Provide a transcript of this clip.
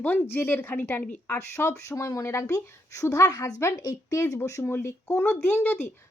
জেলের ঘানি টানবি। আর সব সময় মনে রাখবি, সুধার হাজব্যান্ড এই তেজ বসু মল্লিক। কোনো দিন যদি